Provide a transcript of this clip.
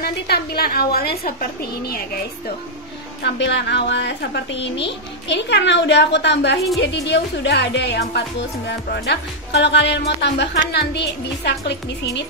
Nanti tampilan awalnya seperti ini ya guys, tuh. Tampilan awalnya seperti ini. Ini karena udah aku tambahin jadi dia sudah ada ya 49 produk. Kalau kalian mau tambahkan nanti bisa klik di sini.